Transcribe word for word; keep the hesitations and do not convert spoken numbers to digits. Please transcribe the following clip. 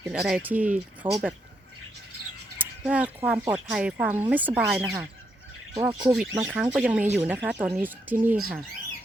เป็นอะไรที่เขาแบบ เพื่อความปลอดภัยความไม่สบายนะคะ เพราะว่าโควิดบางครั้งก็ยังมีอยู่นะคะ ตอนนี้ที่นี่ค่ะ